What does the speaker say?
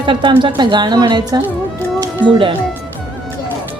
करता आमचा गाणं म्हणायचा मूड आहे.